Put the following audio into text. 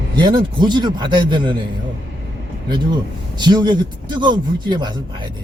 얘는 고지를 받아야 되는 애예요. 그래가지고 지옥의 그 뜨거운 불길의 맛을 봐야 돼.